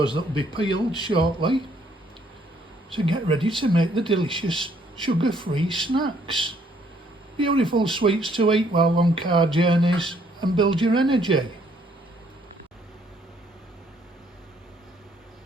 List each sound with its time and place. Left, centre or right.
0.0 s speech: right
2.9 s speech: right